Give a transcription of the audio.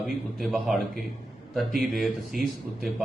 اتے بہال کے تتی ریت سیس اتے۔